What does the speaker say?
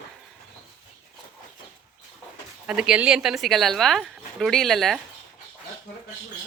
ಅದಕ್ಕೆ ಎಲ್ಲಿ ಅಂತಾನೂ ಸಿಗಲ್ಲ ಅಲ್ವಾ? ರೂಢಿ ಇಲ್ಲಲ್ಲ.